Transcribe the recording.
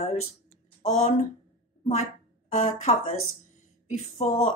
On my covers before